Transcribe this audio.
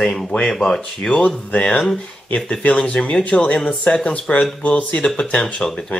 Same way about you, then if the feelings are mutual in the second spread, we'll see the potential between.